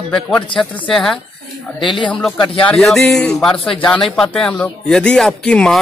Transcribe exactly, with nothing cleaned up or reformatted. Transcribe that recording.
Backward क्षेत्र से हैं, डेली हम लोग कटिहार यदि बारसोई जा नहीं पाते हैं हम लोग। यदि आपकी मांग।